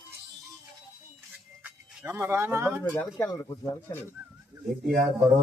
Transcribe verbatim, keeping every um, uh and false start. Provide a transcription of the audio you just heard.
NTR Bharosa.